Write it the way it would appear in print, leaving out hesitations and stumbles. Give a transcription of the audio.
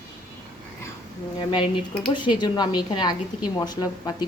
Marinate করব। সেজন্য আমি এখানে আগে থেকে মশলাপাতি।